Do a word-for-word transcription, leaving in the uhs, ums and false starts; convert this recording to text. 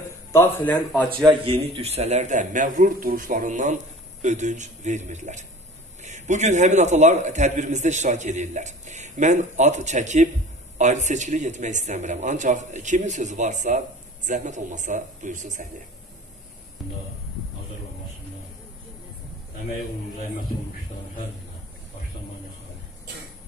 Daxilən acıya yenik düşsələr də məğrur duruşlarından ödünc vermirlər. Bugün həmin atalar tədbirimizdə iştirak edirlər. Mən ad çəkib ayrı seçkilik etmək istəmirəm. Ancaq kimin sözü varsa, zəhmət olmasa buyursun səhnəyə. Hazırlanmasında əməyi olmuş, zəhmət olmuşlar hər birinə, başda Manya xanım.